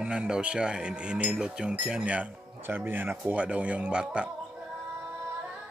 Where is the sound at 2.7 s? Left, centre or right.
Right.